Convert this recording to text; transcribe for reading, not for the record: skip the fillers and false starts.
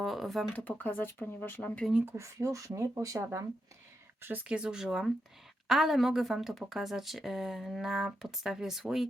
Wam to pokazać, ponieważ lampioników już nie posiadam. Wszystkie zużyłam, ale mogę Wam to pokazać na podstawie słoika.